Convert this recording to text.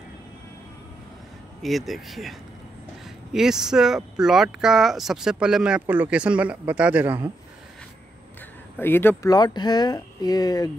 ये देखिए, इस प्लॉट का सबसे पहले मैं आपको लोकेशन बता दे रहा हूँ। ये जो प्लॉट है ये